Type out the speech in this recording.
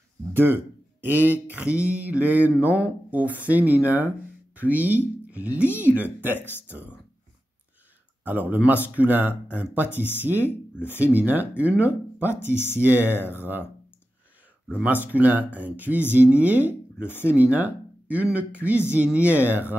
2. Écris les noms au féminin, puis lis le texte. Alors, le masculin, un pâtissier, le féminin, une pâtissière. Le masculin, un cuisinier, le féminin, une cuisinière.